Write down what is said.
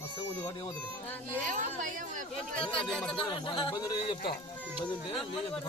మస్తు ఉంది కాబట్టి ఏమవుతుంది? ఇబ్బంది ఉంటే నేను చెప్తా, ఇబ్బంది ఉంటే నేను చెప్తా.